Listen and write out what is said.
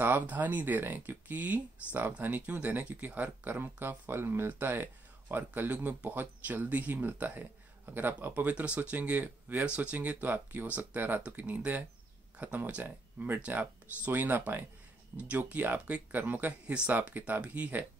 सावधानी दे रहे हैं, क्योंकि सावधानी क्यों दे रहे हैं? क्योंकि हर कर्म का फल मिलता है और कलयुग में बहुत जल्दी ही मिलता है। अगर आप अपवित्र सोचेंगे, व्यर्थ सोचेंगे, तो आपकी हो सकता है रातों की नींदें खत्म हो जाएं, मिट जाए, आप सो ही ना पाएं, जो कि आपके कर्मों का हिसाब किताब ही है।